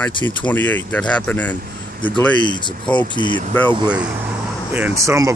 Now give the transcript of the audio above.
1928 that happened in the Glades of Polkey and Belle Glade, and some of